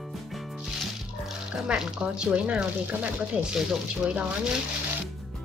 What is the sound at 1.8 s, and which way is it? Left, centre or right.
Speech, centre.